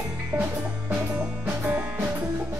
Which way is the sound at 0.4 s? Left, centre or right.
Right.